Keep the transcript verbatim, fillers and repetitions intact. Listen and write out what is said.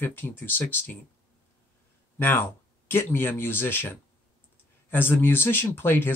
fifteen through sixteen. Now, get me a musician. As the musician played his